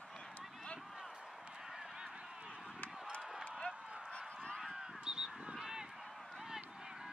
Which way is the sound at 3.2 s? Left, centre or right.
Centre.